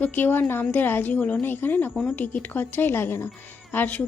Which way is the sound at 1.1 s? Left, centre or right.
Left.